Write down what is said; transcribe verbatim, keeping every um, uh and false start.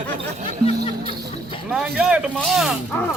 நான் கேட்டுமா?